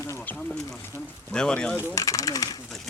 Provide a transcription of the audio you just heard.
Ne var yanında?